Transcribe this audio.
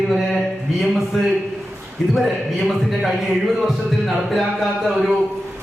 വരെ BMS ഇതുവരെ BMSന്റെ കഴിഞ്ഞ 70 വർഷത്തിൽ നടപ്പിലാക്കാത്ത ഒരു